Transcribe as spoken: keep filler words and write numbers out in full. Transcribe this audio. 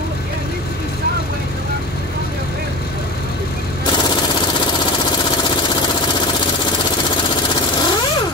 Yeah, it needs to be sideways so I can put it on there better.